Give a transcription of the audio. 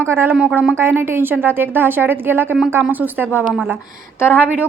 करायला मोकळं, मग काय नाही टेन्शन राहते. एकदा हा शाळेत गेला की मग कामं सुचतात बाबा मला. तर हा व्हिडिओ.